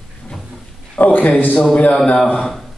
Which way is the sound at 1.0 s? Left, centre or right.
Left.